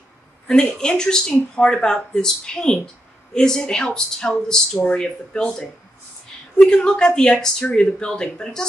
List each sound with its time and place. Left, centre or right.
0.5 s speech: centre